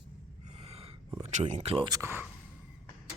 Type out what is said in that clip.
Czujnik klocków.